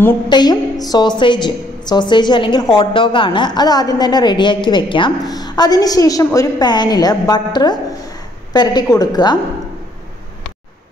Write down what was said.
മുട്ടയും സോസേജ് അല്ലെങ്കിൽ ഹോട്ട് ഡോഗാണ്, അത് ആദ്യം തന്നെ റെഡിയാക്കി വെക്കാം. അതിനുശേഷം ഒരു പാനിൽ ബട്ടർ പുരട്ടി കൊടുക്കുക.